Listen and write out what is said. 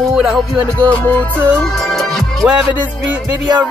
Mood. I hope you're in a good mood too. Wherever this video